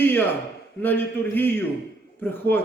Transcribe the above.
На літургію приходь.